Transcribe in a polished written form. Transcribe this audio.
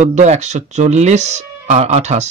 14, 140 আর 28।